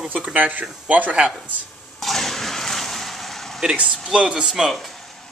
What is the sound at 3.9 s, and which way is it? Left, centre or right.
Speech, centre.